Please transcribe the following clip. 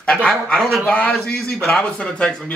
I don't advise easy, but I would send a text and be